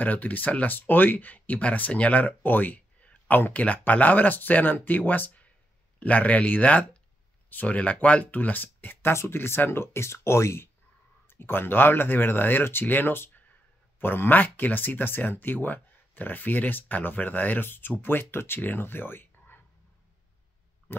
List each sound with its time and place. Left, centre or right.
0.0 s speech: left
9.1 s speech: left